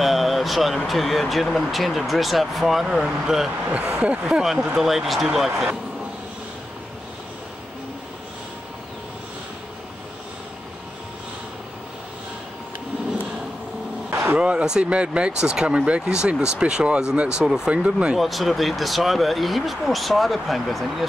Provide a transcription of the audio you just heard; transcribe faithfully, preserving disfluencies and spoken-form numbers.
Uh, side of it too. Yeah, gentlemen tend to dress up finer, and uh, we find that the ladies do like that. Right, I see Mad Max is coming back. He seemed to specialise in that sort of thing, didn't he? Well, it's sort of the, the cyber, he was more cyberpunk, I think. Yeah,